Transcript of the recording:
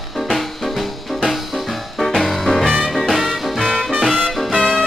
(no speech)